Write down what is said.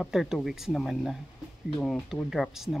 After 2 weeks naman na yung 2 drops na.